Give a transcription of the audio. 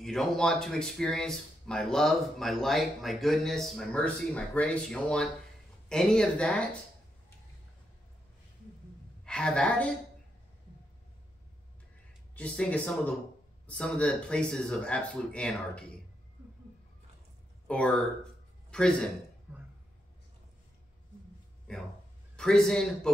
You don't want to experience my love, my light, my goodness, my mercy, my grace. You don't want any of that? Have at it. Just think of some of the places of absolute anarchy or prison. You know, prison, but